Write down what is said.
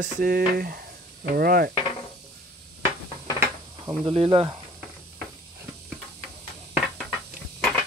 Kasih. Alright. Alhamdulillah.